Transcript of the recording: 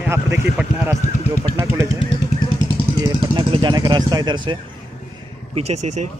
यहाँ पर देखिए पटना रास्ता, जो पटना कॉलेज है, ये पटना कॉलेज जाने का रास्ता इधर से पीछे से इसे।